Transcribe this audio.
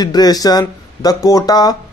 Consideration, the quota.